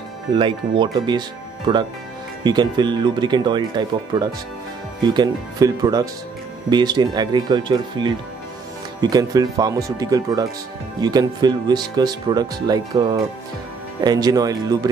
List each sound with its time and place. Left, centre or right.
0.3 s speech: centre